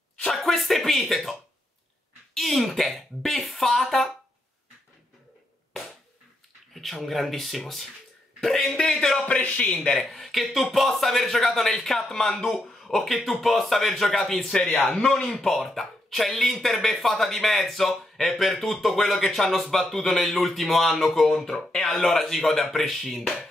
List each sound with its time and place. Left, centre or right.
0.3 s a sound: centre
2.3 s speech: centre
6.7 s speech: centre
9.4 s speech: left
9.9 s speech: centre
15.0 s speech: left
15.3 s speech: centre